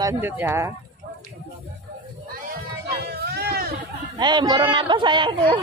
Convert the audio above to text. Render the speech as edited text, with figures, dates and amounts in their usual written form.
Lanjut ya. Borong apa sayangku?